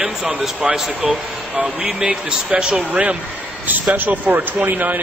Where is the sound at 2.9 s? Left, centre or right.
Right.